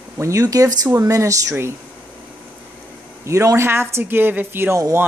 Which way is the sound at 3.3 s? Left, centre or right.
Right.